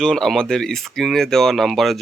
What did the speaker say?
আমাদের স্ক্রিনে দেওয়া নাম্বারে।